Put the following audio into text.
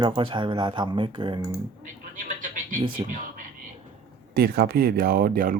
เราก็ใช้เวลาทำไม่เกิน ไอ้ตัวนี้มันจะไปติด 20 Gmail ไหมพี่ ติดครับพี่เดี๋ยวเดี๋ยว